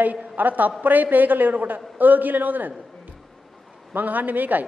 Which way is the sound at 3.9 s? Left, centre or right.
Right.